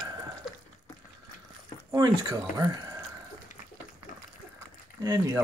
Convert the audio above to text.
Orange collar. And yellow.